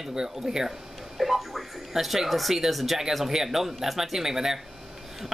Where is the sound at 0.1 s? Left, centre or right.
Right.